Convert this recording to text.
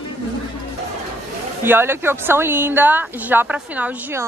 E olha que opção linda, já pra final de ano.